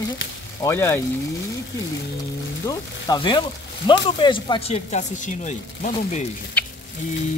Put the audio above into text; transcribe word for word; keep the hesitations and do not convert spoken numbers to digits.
Olha aí, que lindo. Tá vendo? Manda um beijo pra tia que tá assistindo aí. Manda um beijo. E...